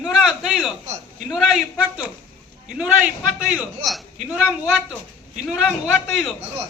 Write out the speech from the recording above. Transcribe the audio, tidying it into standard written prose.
215, 220, 225, 230, 235.